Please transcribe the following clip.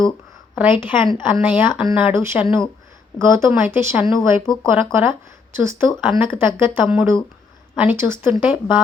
Right hand అన్నయ్య అన్నాడు షన్ను. గౌతమ్ అయితే షన్ను వైపు కొర కొర చూస్తూ అన్నకు తగ్గ తమ్ముడు అని చూస్తుంటే.